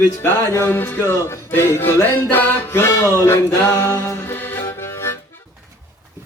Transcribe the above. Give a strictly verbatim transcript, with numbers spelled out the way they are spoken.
Być paniątko, ej, kolenda, kolenda.